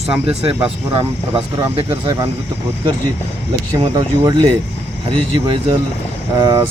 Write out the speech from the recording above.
Sambare Saheb, Bhaskar Ambekar Saheb, Aniruddha खोतकरजी, लक्ष्मणरावजी वडले, हरीशजी Baijal.